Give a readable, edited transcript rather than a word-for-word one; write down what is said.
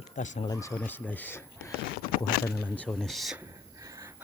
Taas ng lansones, guys. Kuha tayo ng lansones.